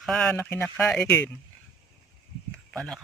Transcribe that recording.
Na kinakain. Palaka.